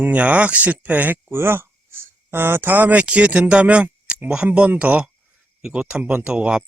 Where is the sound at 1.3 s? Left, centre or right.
Right.